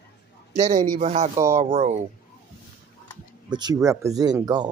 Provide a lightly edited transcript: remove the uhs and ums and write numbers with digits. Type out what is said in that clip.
That ain't even how God roll. But you represent God.